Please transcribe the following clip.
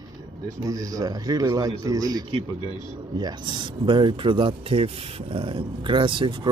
This one is I really like this. A really keeper, guys. Yes, very productive, aggressive.